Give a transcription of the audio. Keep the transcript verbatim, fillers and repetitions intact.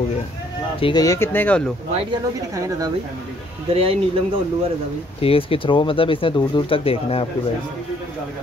हो गया, ठीक है। ये कितने का उल्लू? वाइट येलो भी दिखाएं रजा भाई, दरियाई नीलम का उल्लू है रजा भाई। ठीक है, इसकी थ्रो मतलब इसने दूर दूर तक देखना है आपके भाई।